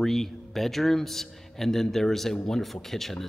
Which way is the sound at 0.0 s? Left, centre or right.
Centre.